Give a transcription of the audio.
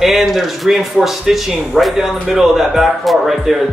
And there's reinforced stitching right down the middle of that back part right there.